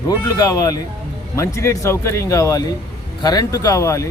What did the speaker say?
రోడ్లు కావాలి, మంచినీటి సౌకర్యం కావాలి, కరెంటు కావాలి.